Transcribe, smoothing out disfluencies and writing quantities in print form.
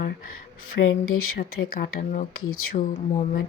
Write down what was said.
ফ্রেন্ডদের সাথে কাটানো কিছু মোমেন্ট।